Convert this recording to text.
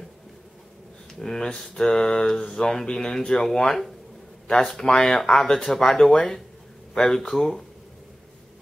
Mr. Zombie Ninja 1. That's my avatar, by the way. Very cool.